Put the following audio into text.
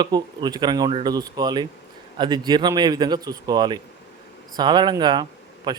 రుచికరంగా ఉండేటట్టు చూసుకోవాలి. అది జీర్ణమయ్యే విధంగా చూసుకోవాలి. సాధారణంగా.